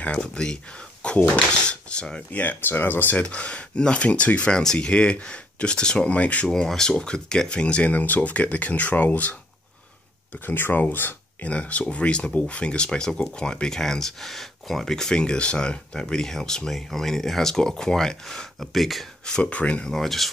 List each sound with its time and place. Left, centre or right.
0.2 s speech: centre
2.3 s speech: left
3.2 s speech: left
6.5 s speech: centre; by 9.3 s left
10.4 s speech: left
11.4 s speech: left; by 19.0 s centre
19.2 s speech: left
19.9 s speech: centre